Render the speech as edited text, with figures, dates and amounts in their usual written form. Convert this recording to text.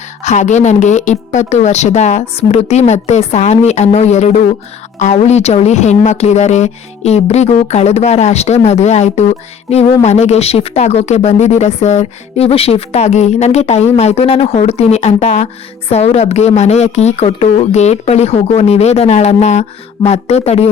ಹಾಗೆ ನನಗೆ 20 ವರ್ಷದ ಸ್ಮೃತಿ ಮತ್ತೆ ಸಾನ್ವಿ ಅನ್ನೋ ಎರಡು ಅವಳಿ ಜವಳಿ ಹೆಣ್ಮಕ್ಳಿದ್ದಾರೆ. ಇಬ್ರಿಗೂ ಕಳೆದ ವಾರ ಅಷ್ಟೇ ಮದುವೆ ಆಯಿತು. ನೀವು ಮನೆಗೆ ಶಿಫ್ಟ್ ಆಗೋಕೆ ಬಂದಿದ್ದೀರಾ ಸರ್, ನೀವು ಶಿಫ್ಟ್ ಆಗಿ, ನನಗೆ ಟೈಮ್ ಆಯಿತು, ನಾನು ಹೊರಡ್ತೀನಿ ಅಂತ ಸೌರಭ್ಗೆ ಮನೆಯ ಕೀ ಕೊಟ್ಟು ಗೇಟ್ ಬಳಿ ಹೋಗೋ ನಿವೇದನಾಳನ್ನ ಮತ್ತೆ ತಡೆಯುತ್ತೆ.